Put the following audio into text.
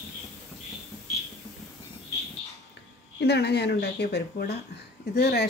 ഇതാണ് ഞാനുണ്ടാക്കിയ പരിപ്പുവട. ഇത്.